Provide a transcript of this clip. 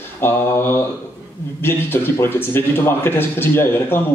Vědí to ti politici, vědí to marketéři, kteří dělají reklamu.